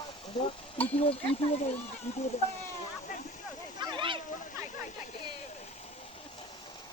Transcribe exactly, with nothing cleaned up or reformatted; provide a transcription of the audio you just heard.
ইউটিউবে ইউটিউবে ইউটিউবে।